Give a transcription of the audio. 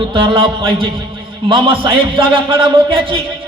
उतरला पाहिजे. मामासाहेब, जागा काढा मोक्याची.